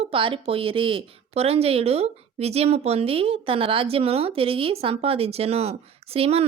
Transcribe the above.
పారిపోయిరి. పురంజయుడు విజయము పొంది తన రాజ్యమును తిరిగి సంపాదించెను. శ్రీమన్.